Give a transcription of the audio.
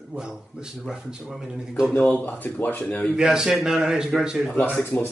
Well, this is a reference that won't mean anything. No, I'll have to watch it now. Yeah, see it. No, it's a great series. I've lost 6 months.